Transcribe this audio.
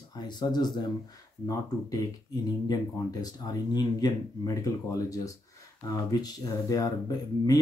I suggest them not to take in Indian context or in Indian medical colleges, which they are.